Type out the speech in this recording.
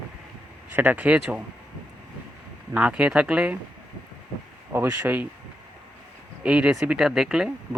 সেটা খেয়েছো? না খেয়ে থাকলে অবশ্যই এই রেসিপিটা দেখলে।